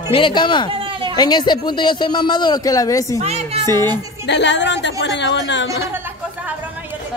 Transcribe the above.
Mire, cama, en este punto yo soy más maduro que la Bessie. Sí. De ladrón te ponen a vos nada más. Las cosas a bromas y yo le